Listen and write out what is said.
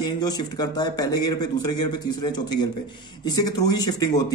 Chain जो shift करता है पहले गियर पे, दूसरे गियर पे, तीसरे, चौथे गियर पे, इसी के थ्रू ही शिफ्टिंग होती है।